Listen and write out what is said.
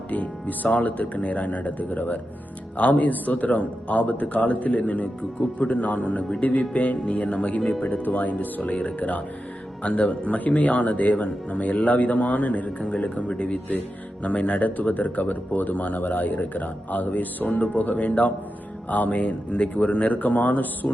விசாலத்திற்கு நேராய் நடத்துகிறவர். ஆமென், ஸ்தோத்திரம். ஆபத்து காலத்தில் எனக்கு கூப்பிடு, நான் உன்னை விடுவிப்பேன், நீ என்னை மகிமைப்படுத்துவாய் என்று சொல்ல இருக்கிறார். அந்த மகிமையான தேவன் நம்ம எல்லா விதமான நெருக்கங்களுக்கும் விடுவித்து நம்மை நடத்துவதற்கு அவர் போதுமானவராய் இருக்கிறார். ஆகவே சோர்ந்து போக வேண்டாம். ஆமேன். இன்றைக்கு ஒரு நெருக்கமான